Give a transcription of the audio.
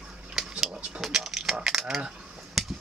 So let's put that back there.